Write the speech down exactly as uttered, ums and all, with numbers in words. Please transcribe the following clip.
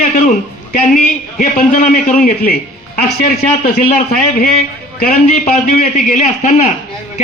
करून त्यांनी हे पंचनामे करून घेतले. अक्षरशः तहसीलदार साहेब हे करंजी पाचदेवळी येथे गेले असताना.